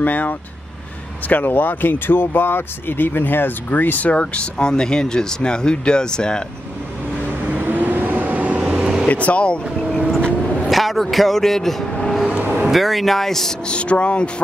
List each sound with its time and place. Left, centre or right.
0.0 s speech: left
4.1 s speech: left
7.6 s vehicle: right
9.1 s speech: left
9.9 s vehicle: centre
10.7 s speech: centre
12.6 s speech: centre
13.7 s speech: left